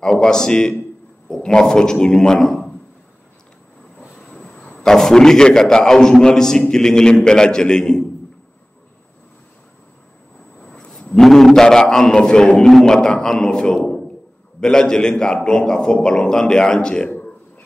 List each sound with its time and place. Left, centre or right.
0.0 s a man's voice: centre
4.7 s a man's voice: centre
10.9 s a man's voice: centre
12.5 s a man's voice: centre
13.7 s a sound: centre
14.6 s a man's voice: centre